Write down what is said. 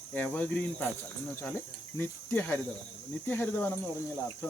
Evergreen പാച്ചാണ്. എന്ന് വെച്ചാൽ നിത്യഹരിതവനം. നിത്യഹരിതവനം എന്ന് പറഞ്ഞാൽ അർത്ഥം.